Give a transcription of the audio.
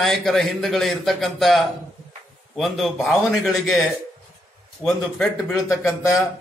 ನಾಯಕರ ಹಿಂದುಗಡೆ ಇರತಕ್ಕಂಥ ಒಂದು ಭಾವನೆಗಳಿಗೆ ಒಂದು ಪೆಟ್ಟು ಬೀಳ್ತಕ್ಕಂಥ.